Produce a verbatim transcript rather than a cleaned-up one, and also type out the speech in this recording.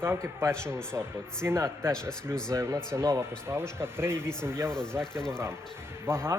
Першого сорту. Ціна теж ексклюзивна, це нова поставочка, три і вісім євро за кілограм. Вага.